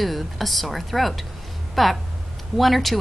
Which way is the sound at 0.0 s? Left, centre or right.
Centre.